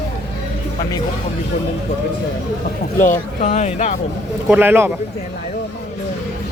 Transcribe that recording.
มันมีคนหนึ่งกดเป็นแสน เหรอ ใช่หน้าผม กดหลายรอบอ่ะ เป็นแสนหลายรอบมากเลย